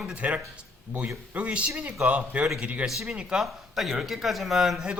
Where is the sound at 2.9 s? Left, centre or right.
Centre.